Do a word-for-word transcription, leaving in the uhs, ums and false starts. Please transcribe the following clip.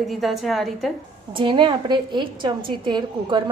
દીધા છે આ રીતે, જેને આપણે એક ચમચી તેલ કુકરમાં.